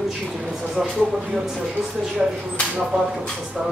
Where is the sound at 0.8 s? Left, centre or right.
Centre.